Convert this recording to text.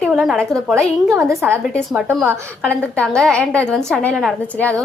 நடக்குது போல. இங்கே வந்து செலிபிரிட்டிஸ் மட்டும் கலந்துக்கிட்டாங்க. அண்ட் இது வந்து சென்னையில் நடந்துச்சு இல்லையா, அதுவும்.